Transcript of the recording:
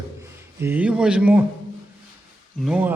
І її возьму. Ну,